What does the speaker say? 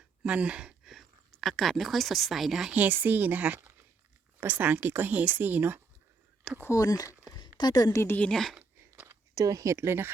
มัน อากาศไม่ค่อยสดใสนะคะ hazy นะคะ ภาษาอังกฤษก็ hazy เนาะ ทุกคน ถ้าเดินดีๆเนี่ย เจอเห็ดเลยนะคะ